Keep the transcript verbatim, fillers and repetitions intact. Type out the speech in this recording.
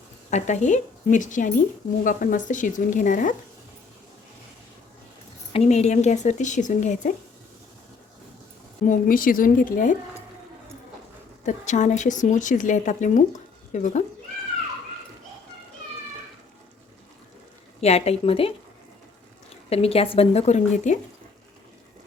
आता हे मिरची आणि मूग आपण मस्त शिजवून घेणार आहात आणि मीडियम गॅसवरती शिजवून घ्यायचं आहे. मूग मी शिजवून घेतले आहेत, तर छान असे स्मूथ शिजले आहेत आपले मूग. हे बघा या टाईपमध्ये. तर मी गॅस बंद करून घेते.